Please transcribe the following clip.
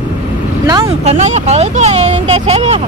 Nó phải nói khỏi tôi ta sẽ.